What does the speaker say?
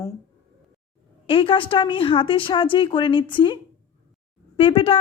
এই কাজটা আমি হাতের সাহায্যেই করে নিচ্ছি। পেঁপেটা।